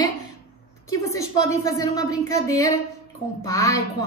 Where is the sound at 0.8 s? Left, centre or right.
Centre.